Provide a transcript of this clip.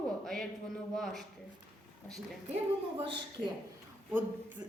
А як воно важке. Важке. Яке воно важке. От.